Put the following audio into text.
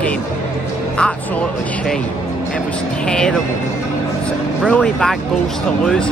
Game. Absolutely shite. It was terrible. Really bad goals to lose.